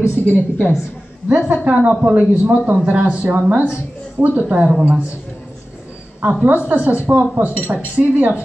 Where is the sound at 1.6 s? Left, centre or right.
Right.